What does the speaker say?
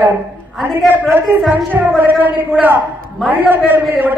అందుకే ప్రతి సంక్షేమ పథకాన్ని కూడా మహిళ పేరు మీద ఇవ్వడం.